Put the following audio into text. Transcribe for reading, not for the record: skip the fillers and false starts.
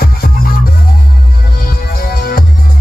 (no speech)